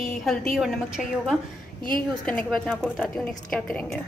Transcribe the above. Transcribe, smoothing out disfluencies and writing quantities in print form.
हल्दी और नमक चाहिए होगा। ये यूज़ करने के बाद मैं आपको बताती हूँ नेक्स्ट क्या करेंगे।